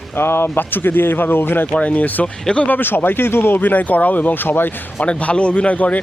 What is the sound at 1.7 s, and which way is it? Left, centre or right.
Speech, left.